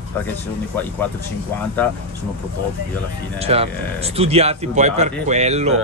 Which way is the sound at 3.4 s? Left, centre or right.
Centre.